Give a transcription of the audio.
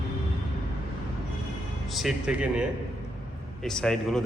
Seat থেকে নিয়ে এই সাইডগুলো।